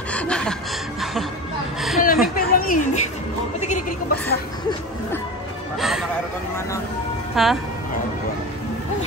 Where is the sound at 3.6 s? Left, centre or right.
Left.